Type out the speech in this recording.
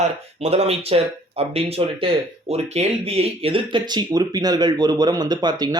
முதலமைச்சர் அப்படின்னு சொல்லிட்டு ஒரு கேள்வியை எதிர்க்கட்சி உறுப்பினர்கள் ஒருபுறம் வந்து பார்த்தீங்கன்னா.